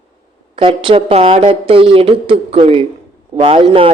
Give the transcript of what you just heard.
கற்ற பாடத்தை எடுத்துக்கொள். வாழ்நாள்.